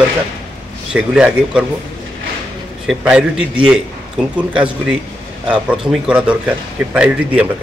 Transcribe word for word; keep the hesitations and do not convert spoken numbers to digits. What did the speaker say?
দরকার সেগুলি আগে করব। সে প্রায়োরিটি দিয়ে কোন কোন কাজগুলি প্রথমেই করা দরকার, সে প্রায়োরিটি দিয়ে আমরা।